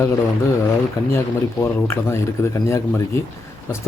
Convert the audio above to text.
கடை வந்து அதாவது கன்னியாகுமரி போகிற ரூட்டில் தான் இருக்குது. கன்னியாகுமரிக்கு ஃபஸ்ட்டு.